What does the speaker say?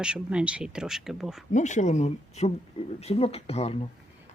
Щоб менший трошки був. Ну, все одно, щоб все одно гарно.